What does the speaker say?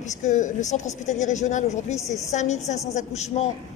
Puisque le centre hospitalier régional aujourd'hui, c'est 5500 accouchements.